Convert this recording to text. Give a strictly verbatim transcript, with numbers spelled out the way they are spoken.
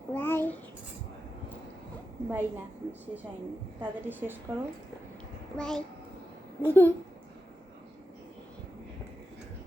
By. By না, শেষ হয়নি, তাড়াতাড়ি শেষ করো। বাই।